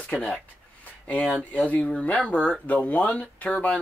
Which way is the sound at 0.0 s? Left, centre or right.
Left.